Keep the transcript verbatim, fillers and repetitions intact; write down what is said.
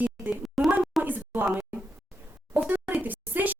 Діти, ми маємо із вами повторити все,